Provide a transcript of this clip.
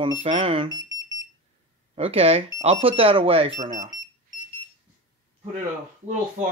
On the phone. Okay, I'll put that away for now. Put it a little far.